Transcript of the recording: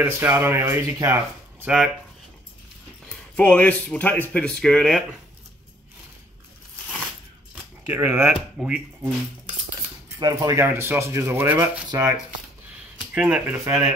Get a start on our EasyCarve. So for this, we'll take this bit of skirt out. Get rid of that. That'll probably go into sausages or whatever. So trim that bit of fat out.